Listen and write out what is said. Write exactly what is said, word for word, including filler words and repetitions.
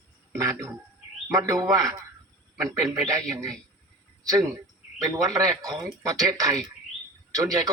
มาดู มาดูว่า มันเป็นไปได้ยังไง ซึ่งเป็นวัดแรกของประเทศไทย ส่วนใหญ่ก็